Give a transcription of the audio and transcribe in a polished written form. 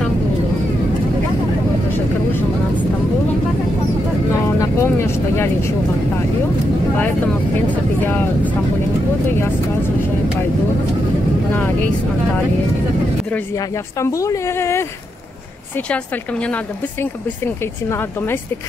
Стамбулу. Вот уже кружим над Стамбулом. Но напомню, что я лечу в Анталию, поэтому, в принципе, я в Стамбуле не буду, я сразу же пойду на рейс в Анталию. Друзья, я в Стамбуле! Сейчас только мне надо быстренько-быстренько идти на domestic.